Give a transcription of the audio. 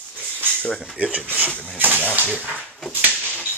I feel like I'm itching and shit. I'm out here.